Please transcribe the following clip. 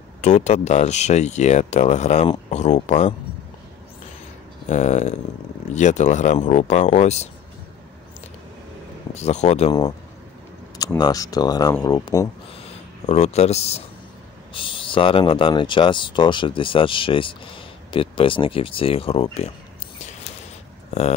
Тут далі є телеграм-група. Є телеграм-група, ось. Заходимо в нашу телеграм-групу Routers. Зараз на даний час 166 підписників в цій групі.